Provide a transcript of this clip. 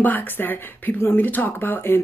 Box that people want me to talk about, and